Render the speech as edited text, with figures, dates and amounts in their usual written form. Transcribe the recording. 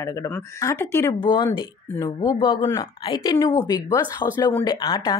అడగడం, ఆట తీరు బాగుంది, నువ్వు బాగున్నావు, అయితే నువ్వు బిగ్ బాస్ హౌస్లో ఉండే ఆట.